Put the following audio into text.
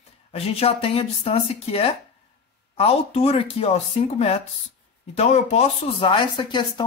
A gente já tem a distância que é a altura aqui, ó, 5 metros. Então eu posso usar essa questão.